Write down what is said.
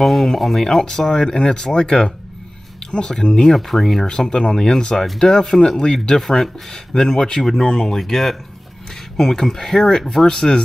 Foam on the outside, and it's like a almost like a neoprene or something on the inside. Definitely different than what you would normally get. When we compare it versus